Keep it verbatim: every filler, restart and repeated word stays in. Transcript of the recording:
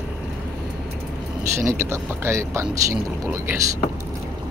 Di sini kita pakai pancing bulu-bulu guys.